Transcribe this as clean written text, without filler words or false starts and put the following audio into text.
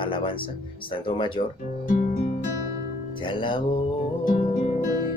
Alabanza, está en do mayor. Te alabo.